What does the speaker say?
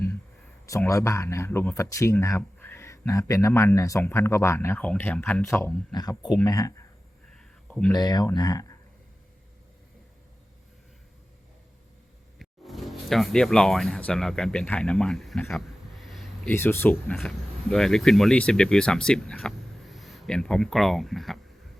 200 บาทนะรวม flushing นะครับ นะเปลี่ยนน้ำมันเนี่ย2,000 กว่าบาทนะ ของแถม1,200นะครับ คุ้มไหมฮะ คุ้มแล้วนะฮะ ก็เรียบร้อยนะครับสำหรับการเปลี่ยนถ่ายน้ำมันนะครับ Isuzu นะครับด้วย Liqui Moly 10W30 นะครับ เปลี่ยนพร้อมกรองนะครับ